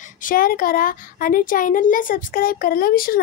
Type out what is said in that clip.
Share करा आणि चॅनलला सबस्क्राईब करायला विसरू.